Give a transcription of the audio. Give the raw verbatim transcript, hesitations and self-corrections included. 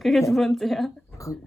그게 두 번째야. 그,